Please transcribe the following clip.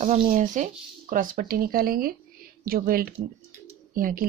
अब हम यहाँ से क्रॉस पट्टी निकालेंगे। जो बेल्ट यहाँ की।